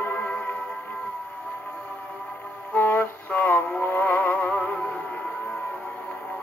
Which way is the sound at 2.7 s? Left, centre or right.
Left.